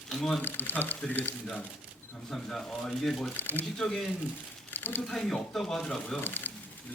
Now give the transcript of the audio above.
응원 부탁드리겠습니다. 감사합니다. 이게 뭐 공식적인 포토타임이 없다고 하더라고요.